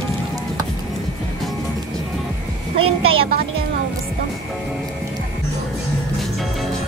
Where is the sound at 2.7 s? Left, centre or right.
Centre.